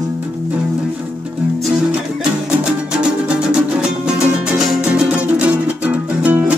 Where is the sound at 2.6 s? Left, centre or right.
Centre.